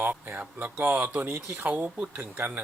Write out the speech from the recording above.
นะครับแล้วก็ตัวนี้ที่เขาพูดถึงกัน